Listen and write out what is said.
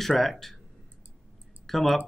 Tract, come up.